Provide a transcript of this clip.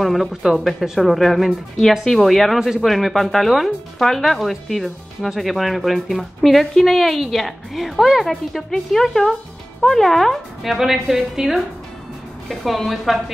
Bueno, me lo he puesto dos veces solo realmente. Y así voy. Ahora no sé si ponerme pantalón, falda o vestido. No sé qué ponerme por encima. Mirad quién hay ahí ya. Hola, gatito precioso. Hola. Me voy a poner este vestido, que es como muy fácil.